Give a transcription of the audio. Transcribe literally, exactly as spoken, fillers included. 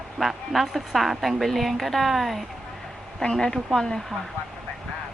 แบบนักศึกษาแต่งไปเรียนก็ได้ แต่งได้ทุกวันเลยค่ะ